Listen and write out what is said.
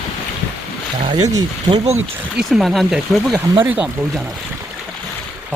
자, 여기 졸복이 쫙 있을만 한데 졸복이 한 마리도 안 보이잖아.